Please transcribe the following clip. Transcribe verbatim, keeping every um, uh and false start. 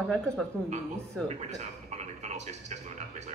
Merry Christmas movies, so.